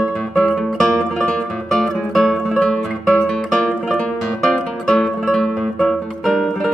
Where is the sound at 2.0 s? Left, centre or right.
Centre.